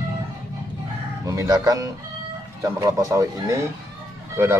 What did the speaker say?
Memindahkan cambah kelapa sawit ini ke dalam.